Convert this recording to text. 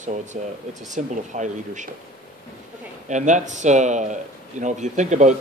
So it's a symbol of high leadership. Okay. And that's, you know, if you think about